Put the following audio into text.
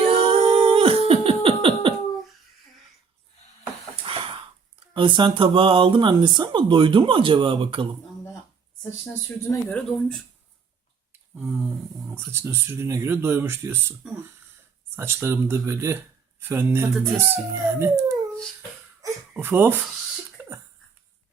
Ay sen tabağı aldın annesi ama doydu mu acaba bakalım? Allah saçına sürdüğüne göre doymuş. Saçını sürdüğüne göre doymuş diyorsun. Saçlarımı da böyle fönlerim Patates. diyorsun yani. Of of.